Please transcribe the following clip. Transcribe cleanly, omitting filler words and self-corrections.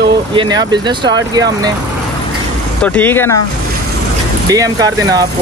तो ये नया बिजनेस स्टार्ट किया हमने, तो ठीक है ना, DM कर देना आपको।